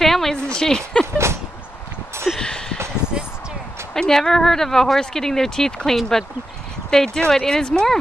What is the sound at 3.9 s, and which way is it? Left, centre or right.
Speech, centre.